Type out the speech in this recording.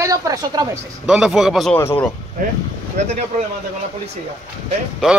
Ido preso otras veces. ¿Dónde fue que pasó eso, bro? ¿Eh? Yo he tenido problemas con la policía. ¿Eh? ¿Dónde?